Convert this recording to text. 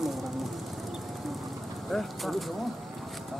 Eh,